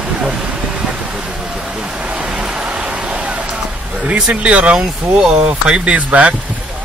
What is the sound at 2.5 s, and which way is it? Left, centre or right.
Vehicle, centre.